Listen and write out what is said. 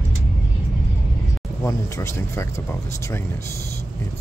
One interesting fact about this train is it